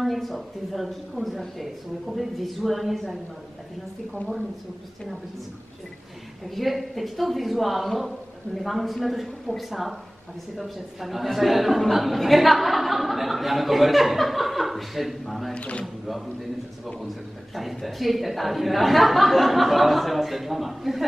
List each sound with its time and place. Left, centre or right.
0.0 s a man's voice: centre
6.4 s a man's voice: centre
15.5 s speech: left
15.8 s a man's voice: centre